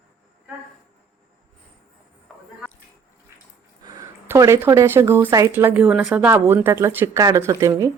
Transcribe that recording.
थोडे थोडे असे गहू साईडला घेऊन असं दाबून त्यातला चिक काढत होते मी.